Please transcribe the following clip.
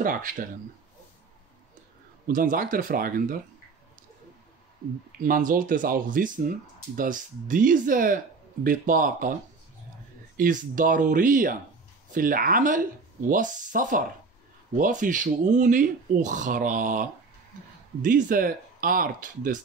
Antrag stellen. Und dann sagt der Fragende, man sollte es auch wissen, dass diese Bitaqa ist Daruriya fil Amal was Safar wa fi Shu'uni Ukhra. Diese Art des